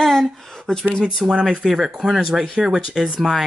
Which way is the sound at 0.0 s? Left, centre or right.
Centre.